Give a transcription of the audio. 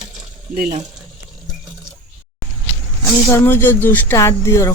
দিলাম। আমি তরমুজের জুসটা আর দিয়ে।